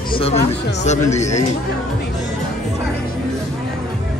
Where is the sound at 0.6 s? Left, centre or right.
Left.